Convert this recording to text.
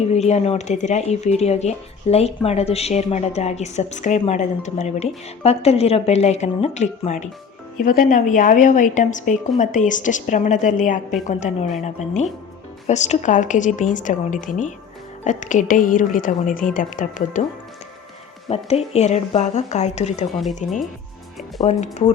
ಈ ವಿಡಿಯೋ ನೋಡ್ತಿದ್ದೀರಾ, ಈ ವಿಡಿಯೋಗೆ ಲೈಕ್ ಮಾಡೋದು, ಶೇರ್ ಮಾಡೋದು ಹಾಗೆ ಸಬ್ಸ್ಕ್ರೈಬ್ ಮಾಡೋದಂತೂ ಮರಿಬೇಡಿ. ಪಕ್ಕದಲ್ಲಿರೋ ಬೆಲ್ ಐಕನನ್ನು ಕ್ಲಿಕ್ ಮಾಡಿ. ಇವಾಗ ನಾವು ಯಾವ್ಯಾವ ಐಟಮ್ಸ್ ಬೇಕು ಮತ್ತು ಎಷ್ಟೆಷ್ಟು ಪ್ರಮಾಣದಲ್ಲಿ ಹಾಕಬೇಕು ಅಂತ ನೋಡೋಣ ಬನ್ನಿ. First 1/4 KG beans ತೊಗೊಂಡಿದ್ದೀನಿ, 10 ಗೆಡ್ಡೆ ಈರುಳ್ಳಿ ತೊಗೊಂಡಿದ್ದೀನಿ ದಪ್ಪ ದಪ್ಪದ್ದು, ಮತ್ತು 2 ಭಾಗ ಕಾಯಿ ತುರಿ ತೊಗೊಂಡಿದ್ದೀನಿ, ಒಂದು.